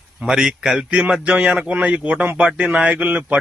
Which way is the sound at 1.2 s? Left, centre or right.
Right.